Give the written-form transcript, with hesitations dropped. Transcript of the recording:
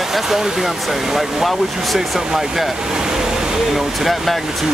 That's the only thing I'm saying. Like, why would you say something like that? You know, to that magnitude.